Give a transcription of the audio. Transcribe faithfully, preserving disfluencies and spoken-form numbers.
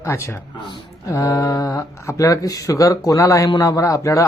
अच्छा. हां. अं, आपल्याला शुगर कोणाला आहे म्हणून आम्हाला आपल्याला.